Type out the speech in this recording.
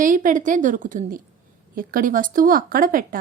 చేయి పెడితే దొరుకుతుంది. ఎక్కడి వస్తువు అక్కడ పెట్టాలి.